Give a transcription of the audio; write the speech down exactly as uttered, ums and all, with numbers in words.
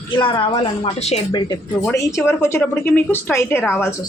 ఇలా రావాలన్నమాట shape belt ఎప్పుడు కూడా. ఈ చివరికి వచ్చేటప్పటికి మీకు స్ట్రైటే రావాల్సి వస్తుంది.